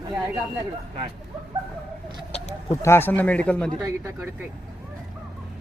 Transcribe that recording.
आहे का आपल्याकडे? पुठ्ठा असेल ना मेडिकलमध्ये. गिट्टा कडक.